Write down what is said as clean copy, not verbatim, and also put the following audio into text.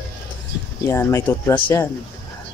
Yan, may toothbrush yan.